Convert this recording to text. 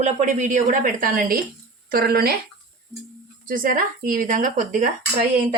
పొడి వీడియో కూడా పెడతానండి త్వరలోనే. చూసారా, ఈ విధంగా కొద్దిగా ఫ్రై అయిన.